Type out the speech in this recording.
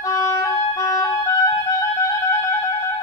(no speech)